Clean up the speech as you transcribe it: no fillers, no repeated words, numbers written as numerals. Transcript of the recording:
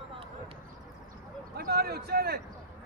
Vai Mario, c'è!